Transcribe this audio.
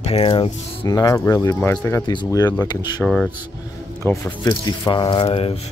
Pants, not really much. They got these weird looking shorts going for 55.